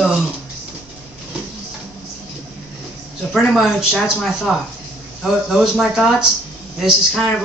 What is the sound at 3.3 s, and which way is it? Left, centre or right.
Speech, centre.